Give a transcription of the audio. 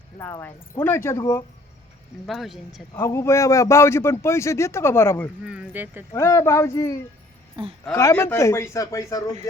लावायला. कोणाच्यात गो? भाऊजींच्यात. अगो बया बया, भाऊजी पण पैसे देतो का बराबर? हम्म, देतात. ए भाऊजी, काय म्हणताय? पैसा पैसा रोख.